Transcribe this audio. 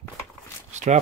Strap.